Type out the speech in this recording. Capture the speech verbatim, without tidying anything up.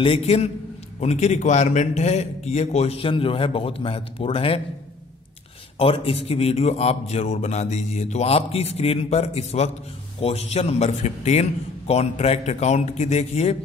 लेकिन उनकी रिक्वायरमेंट है कि ये क्वेश्चन जो है बहुत महत्वपूर्ण है और इसकी वीडियो आप जरूर बना दीजिए। तो आपकी स्क्रीन पर इस वक्त question number fifteen contract account की देखिए।